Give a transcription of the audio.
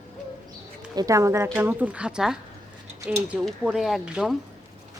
এটা আমাদের একটা নতুন খাঁচা, এই যে উপরে একদম।